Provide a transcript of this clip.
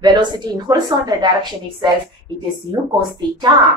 Velocity in horizontal direction itself, it is u cos theta.